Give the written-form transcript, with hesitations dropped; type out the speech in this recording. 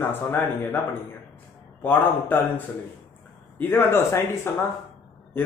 நான் சொன்னால் நீங்கள் என்ன பண்ணுவீங்க? போடா முட்டாளுன்னு சொல்லுவீங்க. இதே வந்து ஒரு சயின்டிஸ்ட் சொன்னால்.